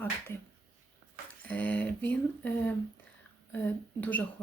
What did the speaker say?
Актив. Він дуже